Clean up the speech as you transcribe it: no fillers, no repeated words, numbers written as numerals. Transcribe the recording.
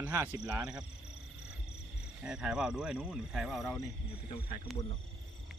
50 หลานะครับ ให้ถ่ายว่าวด้วยนู่นถ่ายว่าวเรานี่เดี๋ยวไปต้องถ่ายข้างบนหรอก